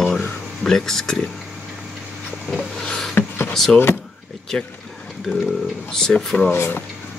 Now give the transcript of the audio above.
Or black screen. So I check the several.